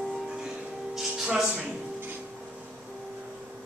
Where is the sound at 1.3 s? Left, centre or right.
Right.